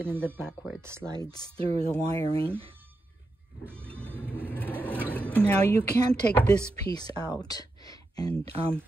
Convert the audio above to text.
In the back where it slides through the wiring. Now you can take this piece out and